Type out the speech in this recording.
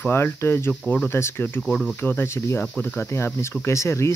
Default जो code होता है, सिक्योरिटी कोड, वो क्या होता है, चलिए आपको दिखाते हैं आपने इसको कैसे।